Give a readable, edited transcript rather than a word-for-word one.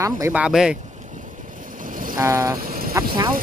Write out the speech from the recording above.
873B, ấp 6.